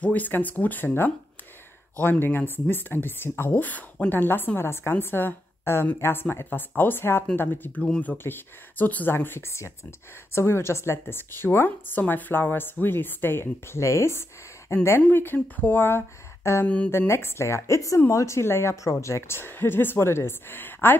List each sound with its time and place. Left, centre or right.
0.0 s a woman's voice: left
16.6 s speech: centre
16.9 s a woman's voice: left